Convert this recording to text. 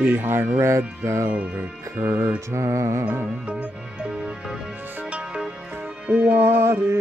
Behind red velvet curtains. What